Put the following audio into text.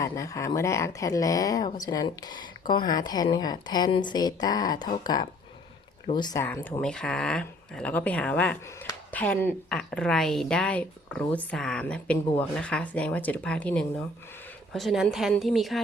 นะคะ เมื่อได้ arctan แล้ว เพราะฉะนั้นก็หา tan ค่ะ tan เซตาเท่ากับ root 3ถูกไหมคะเราก็ไปหาว่า tan อะไรได้ root 3นะเป็นบวกนะคะ แสดงว่าจตุภาคที่1เนาะ เพราะฉะนั้น tan ที่มีค่า